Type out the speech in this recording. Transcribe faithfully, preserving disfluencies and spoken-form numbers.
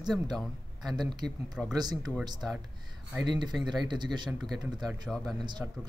Them down and then keep progressing towards that, identifying the right education to get into that job and then start progressing.